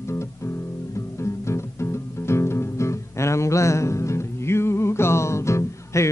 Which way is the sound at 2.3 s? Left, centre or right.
Left.